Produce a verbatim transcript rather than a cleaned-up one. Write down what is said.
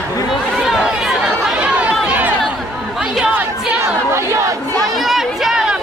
Мое тело, мое, мое тело!